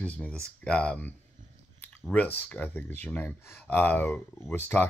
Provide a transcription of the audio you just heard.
Excuse me, this Risk, I think is your name, was talking.